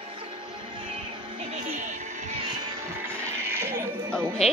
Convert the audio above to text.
Oh, hey.